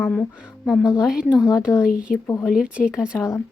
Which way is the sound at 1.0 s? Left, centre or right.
Centre.